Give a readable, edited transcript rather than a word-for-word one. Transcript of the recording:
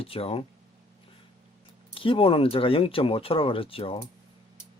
있죠. 기본은 제가 0.5초라고 그랬죠.